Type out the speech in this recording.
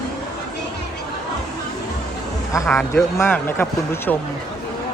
อาหารเยอะมากนะครับคุณผู้ชม